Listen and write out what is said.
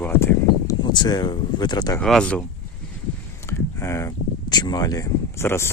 Ну, це витрата газу чималі. Зараз.